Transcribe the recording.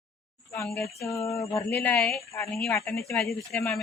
वांग्याचं भरलेलं आहे आणि ही वाटाण्याची भाजी दुसऱ्या मामी.